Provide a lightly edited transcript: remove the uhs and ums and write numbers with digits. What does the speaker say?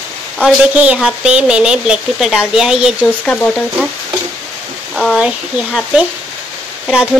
और देखिए यहाँ पे मैंने ब्लैक पेपर डाल दिया है, ये जूस का बॉटल था। और यहाँ पे राधु।